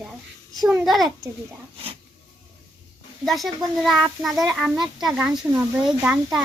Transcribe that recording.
সুন্দর একটা বিড়াল। দর্শক বন্ধুরা, আপনাদের আমি একটা গান শোনাবো। এই গানটা।